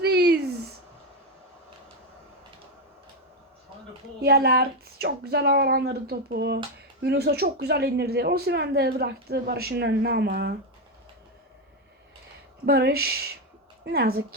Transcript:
Riz. Jelert çok güzel havalandırdı topu. Yunus'a çok güzel indirdi. Osimhen de bıraktı Barış'ın önüne ama Barış ne yazık ki.